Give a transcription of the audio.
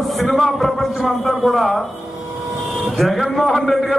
Cinema ప్రపంచం అంతా కూడా జగన్మోహన్ రెడ్డి గారు.